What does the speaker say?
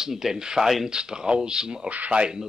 Den Feind draußen erscheinen.